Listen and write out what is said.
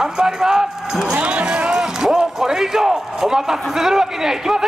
頑張ります。もうこれ以上お待たせするわけにはいきません。